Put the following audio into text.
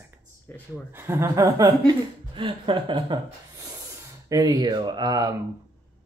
Seconds. Yes, you were. Anywho,